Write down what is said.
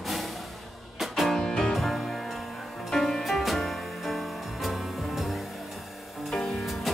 (no speech)